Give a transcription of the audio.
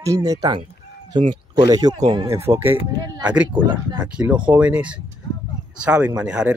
INETAN. Es un colegio con enfoque agrícola. Aquí los jóvenes saben manejar